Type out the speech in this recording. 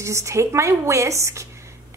Just take my whisk.